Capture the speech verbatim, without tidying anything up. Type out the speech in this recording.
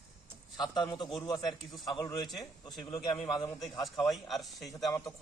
সাতটার মতো গরু আছে আর কিছু ছাগল রয়েছে, তো সেগুলোকে আমি মাঝে মধ্যে ঘাস খাওয়াই। আর সেই সাথে আমার তো।